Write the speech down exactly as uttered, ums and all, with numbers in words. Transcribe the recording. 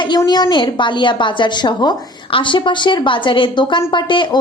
ইউনিয়নের বালিয়া বাজার সহ আশেপাশের বাজারের দোকানপাটে ও।